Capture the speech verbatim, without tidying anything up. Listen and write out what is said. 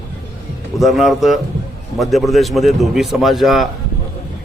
उदाहरणार्थ, मध्य प्रदेशमध्ये धोबी समाज हा.